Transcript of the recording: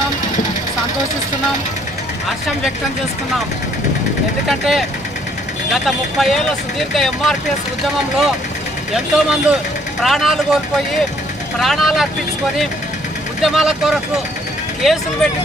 సంతోషిస్తున్నాం, హర్షం వ్యక్తం చేస్తున్నాం. ఎందుకంటే గత 30 ఏళ్ల సుదీర్ఘ ఎంఆర్పిఎస్ ఉద్యమంలో ఎంతోమంది ప్రాణాలు కోల్పోయి, ప్రాణాలు అర్పించుకొని ఉద్యమాల కొరకు కేసులు పెట్టి.